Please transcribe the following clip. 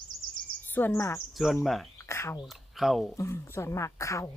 ส่วนมาก ส่วนมาก เข้า เข้า ส่วนมากเข้า